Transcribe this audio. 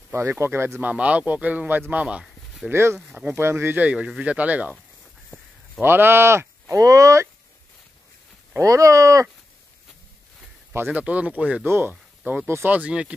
Pra ver qual que vai desmamar ou qual que ele não vai desmamar. Beleza? Acompanhando o vídeo aí, hoje o vídeo já tá legal. Bora! Oi! Ora! Fazenda toda no corredor, então eu tô sozinho aqui.